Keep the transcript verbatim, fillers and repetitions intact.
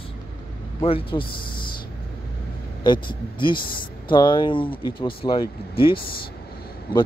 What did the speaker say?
Well, it was at this time it was like this, but